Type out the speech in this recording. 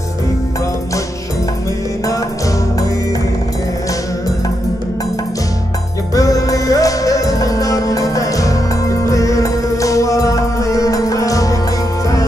Sleep from which you may not awaken. You build me up, then you knock me down. You play the fool while I play the clown. We keep time.